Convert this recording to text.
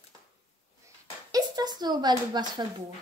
Ist das so, weil du was verboten